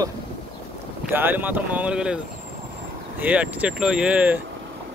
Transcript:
గాలి మాత్రం మామూలుగా లేదు. ఏ అట్టి చెట్లు ఏ.